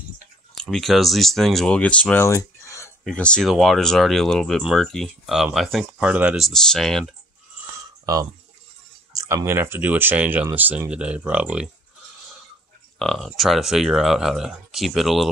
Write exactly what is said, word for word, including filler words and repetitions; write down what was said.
because these things will get smelly. You can see the water's already a little bit murky. Um, I think part of that is the sand. Um, I'm gonna have to do a change on this thing today, probably. Uh, try to figure out how to keep it a little